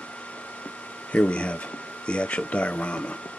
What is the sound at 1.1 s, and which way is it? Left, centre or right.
Speech, left.